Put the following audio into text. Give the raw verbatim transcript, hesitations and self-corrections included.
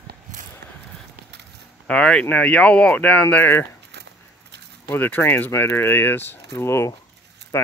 All right, now y'all walk down there where the transmitter is, the little thing.